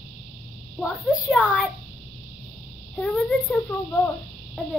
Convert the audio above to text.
Block the shot, hit him with the temporal bone, and then.